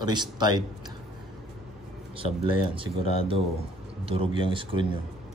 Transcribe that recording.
Wrist tight. Sablay yan, sigurado. Durog yung screw nyo.